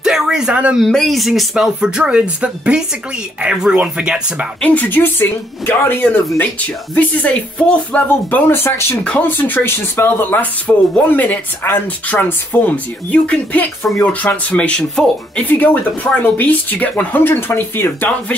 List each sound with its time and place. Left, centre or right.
0.0 s a sound: centre
0.7 s speech: centre
4.6 s speech: left
8.5 s speech: left